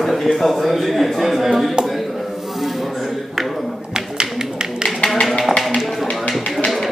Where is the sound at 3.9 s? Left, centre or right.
Centre.